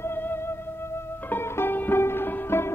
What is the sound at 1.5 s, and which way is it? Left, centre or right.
Music, left.